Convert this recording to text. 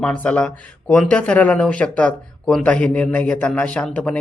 माणसाला कोणत्या थराला नेऊ शकतात. कोणताही निर्णय घेताना शांतपणे.